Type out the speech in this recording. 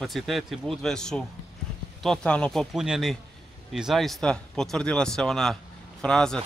Kapaciteti Budve su totalno popunjeni i zaista potvrdila se ona fraza.